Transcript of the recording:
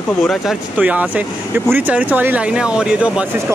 देखो वोरा चर्च, तो यहाँ से ये पूरी चर्च वाली लाइन है। और ये जो बस स्टॉप।